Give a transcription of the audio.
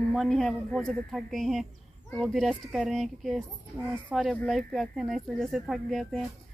मानी है वो बहुत ज़्यादा थक गई हैं, तो वो भी रेस्ट कर रहे हैं क्योंकि सारे अब लाइव पे आते हैं ना, इस वजह से थक गए हैं।